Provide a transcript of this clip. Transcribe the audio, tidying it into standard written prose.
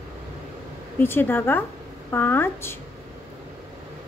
पीछे धागा 5।